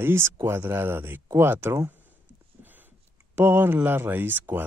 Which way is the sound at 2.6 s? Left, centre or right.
Right.